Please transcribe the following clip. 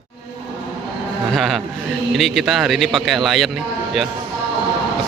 Nah, ini kita hari ini pakai Lion nih ya.